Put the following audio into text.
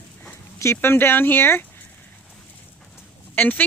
Keep them down here. And think